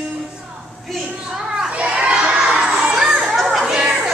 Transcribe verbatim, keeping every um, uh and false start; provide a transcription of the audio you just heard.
P.